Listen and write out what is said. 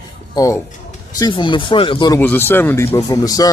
Oh, see, from the front, I thought it was a 70, but from the side,